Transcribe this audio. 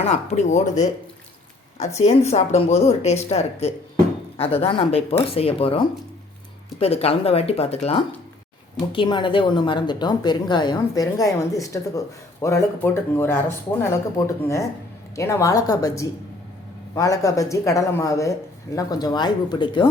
ஆனால் அப்படி ஓடுது. அது சேர்ந்து சாப்பிடும்போது ஒரு டேஸ்ட்டாக இருக்குது. அதை தான் நம்ம இப்போது செய்ய போகிறோம். இப்போ இது கலந்த வாட்டி பார்த்துக்கலாம். முக்கியமானதே ஒன்று மறந்துட்டோம், பெருங்காயம். பெருங்காயம் வந்து இஷ்டத்துக்கு ஓரளவுக்கு போட்டுக்குங்க, ஒரு அரை ஸ்பூன் அளவுக்கு போட்டுக்குங்க. ஏன்னா வாழைக்காய் பஜ்ஜி கடலை மாவு எல்லாம் கொஞ்சம் வாய்வு பிடிக்கும்.